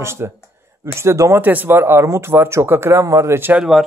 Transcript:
3'te domates var, armut var, çoka krem var, reçel var.